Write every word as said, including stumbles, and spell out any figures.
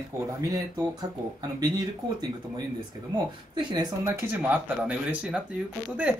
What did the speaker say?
こうラミネート加工、あのビニールコーティングとも言うんですけども、ぜひね、そんな記事もあったらね、嬉しいなということで。